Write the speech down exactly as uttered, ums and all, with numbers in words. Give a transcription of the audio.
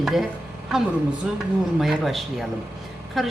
De hamurumuzu yoğurmaya başlayalım.